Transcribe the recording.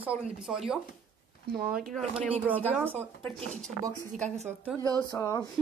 Solo un episodio. No, che non lo faremo proprio. Perché Ciccio Box si caga sotto. Lo so.